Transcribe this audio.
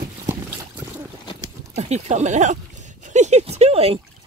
Are you coming out? What are you doing?